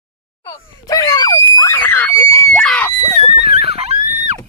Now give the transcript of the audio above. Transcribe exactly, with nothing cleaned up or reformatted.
Turn it off! Oh my God! Yes!